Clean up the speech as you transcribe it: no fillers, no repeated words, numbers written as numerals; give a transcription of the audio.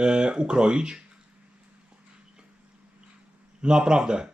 ukroić. Naprawdę.